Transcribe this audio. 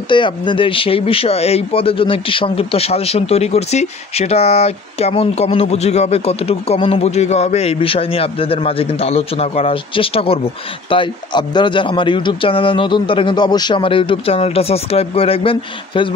আপনাদের সেই বিষয় এই পদের জন্য একটি সংক্ষিপ্ত সাজেশন তৈরি করছি, সেটা কেমন কমন উপযোগী হবে, কতটুকু কমন উপযোগী হবে, এই বিষয় নিয়ে আপনাদের মাঝে কিন্তু আলোচনা করার চেষ্টা করব। তাই আপনারা যারা আমার ইউটিউব চ্যানেলে নতুন, তারা কিন্তু অবশ্যই আমার ইউটিউব চ্যানেলটা সাবস্ক্রাইব করে রাখবেন। ফেসবুক।